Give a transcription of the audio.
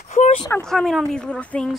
Of course, I'm climbing on these little things.